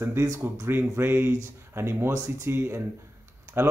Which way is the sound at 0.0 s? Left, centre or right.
Right.